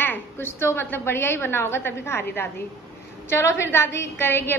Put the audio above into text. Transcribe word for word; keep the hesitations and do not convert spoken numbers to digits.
कुछ तो मतलब बढ़िया ही बना होगा तभी खा रही दादी। चलो फिर दादी करेगी।